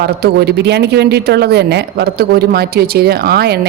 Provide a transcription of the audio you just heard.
വറുത്ത് കോരി, ബിരിയാണിക്ക് വേണ്ടിയിട്ടുള്ളത് തന്നെ വറുത്ത് കോരി മാറ്റി വെച്ച് ആ എണ്ണ.